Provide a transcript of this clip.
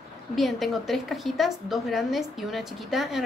Bien, tengo tres cajitas, dos grandes y una chiquita. En